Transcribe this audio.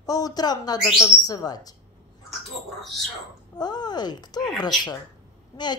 По утрам надо танцевать. Кто бросал? Ой, кто бросал?